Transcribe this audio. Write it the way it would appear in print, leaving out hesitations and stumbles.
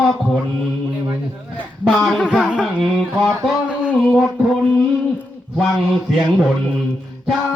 คน บางครั้งก็ต้องอดทน ฟังเสียงบ่นชา